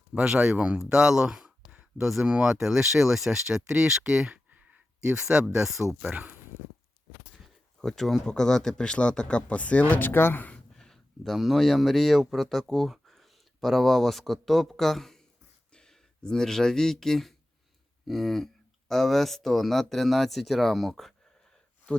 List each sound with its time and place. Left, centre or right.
0.2 s speech: centre
4.5 s a sound: right
5.2 s speech: centre
7.3 s speech: centre; by 9.8 s left
9.9 s speech: left
10.8 s speech: centre